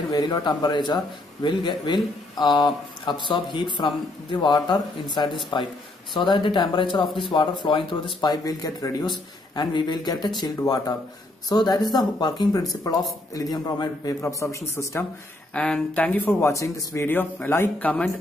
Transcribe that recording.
Very low temperature will absorb heat from the water inside this pipe, so that the temperature of this water flowing through this pipe will get reduced and we will get a chilled water. So that is the working principle of lithium bromide vapor absorption system. And thank you for watching this video. Like, comment.